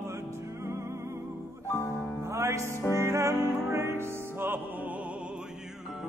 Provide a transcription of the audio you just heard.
Dew, my sweet embraceable you.